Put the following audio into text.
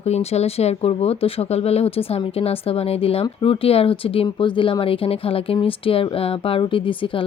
ইনশাল্লাহ শেয়ার করব। তো সকালবেলা হচ্ছে স্বামীকে নাস্তা বানিয়ে দিলাম, রুটি আর হচ্ছে ডিম পোস্ট দিলাম। আর এখানে খালাকে মিষ্টি আর পাউরুটি দিছি। খালা।